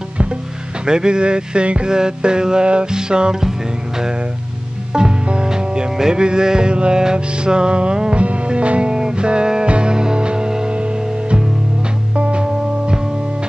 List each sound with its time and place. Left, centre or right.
0.8 s music: centre
4.9 s music: right